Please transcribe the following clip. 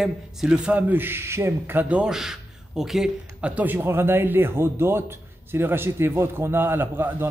C'est le fameux Shem Kadosh, ok? Atov Shimchon Lehodot, c'est le Rachet Evot qu'on a dans